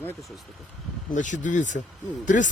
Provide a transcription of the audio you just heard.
Знаєте, що це таке? Значить, дивіться, Ну, три.